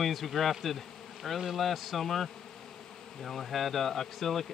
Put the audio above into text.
Queens we grafted early last summer. They only had oxalic